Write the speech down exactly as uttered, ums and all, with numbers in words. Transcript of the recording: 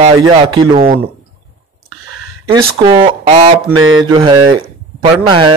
याकिलून। इसको आपने जो है पढ़ना है।